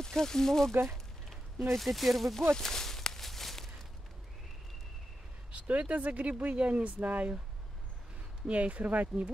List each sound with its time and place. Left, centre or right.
0.0 s speech: centre
2.5 s walk: centre
5.7 s speech: right
8.5 s speech: right